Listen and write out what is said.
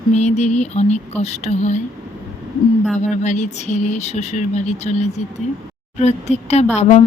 মেয়েদেরই অনেক কষ্ট হয় বাবার বাড়ি ছেড়ে শ্বশুর বাড়ি চলে যেতে। প্রত্যেকটা বাবা।